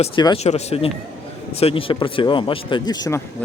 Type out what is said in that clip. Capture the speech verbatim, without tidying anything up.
Шостій вечора сьогодні. Сьогодні ще працює. О, бачите, дівчина.